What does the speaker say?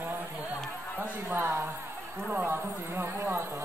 Tab sis mas hnub no los kuj tsis yog muaj cov.